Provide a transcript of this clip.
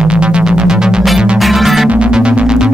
(no speech)